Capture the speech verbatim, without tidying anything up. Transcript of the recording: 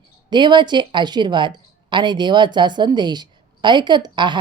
देवाचे आशीर्वाद आणि देवाचा संदेश ऐकत आहात.